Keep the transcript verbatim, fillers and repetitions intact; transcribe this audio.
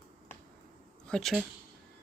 Хоча.